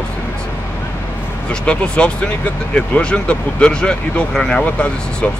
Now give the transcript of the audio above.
Собственици. Защото собственикът е длъжен да поддържа и да охранява тази си собственост.